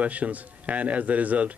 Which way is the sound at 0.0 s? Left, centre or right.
Right.